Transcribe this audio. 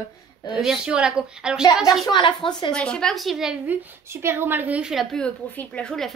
Version à la con. Alors, je sais pas version à la française. Ouais, je sais pas si vous avez vu Super Héros malgré lui fait la pub pour Philippe Lacheau, il a fait.